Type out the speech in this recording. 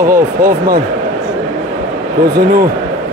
Auf Hoffmann. Kossounou.